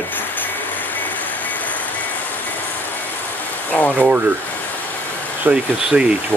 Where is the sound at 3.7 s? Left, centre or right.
Left.